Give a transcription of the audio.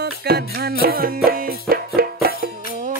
ধাননি।